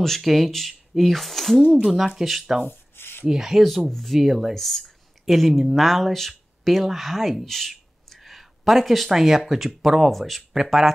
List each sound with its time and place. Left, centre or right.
0.0 s speech: centre
2.7 s a sound: left
3.3 s speech: centre
3.6 s speech: centre